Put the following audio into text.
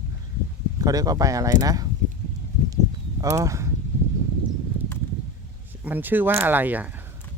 เขาเรียกว่าใบอะไรนะ เออ มันชื่อว่าอะไรอ่ะ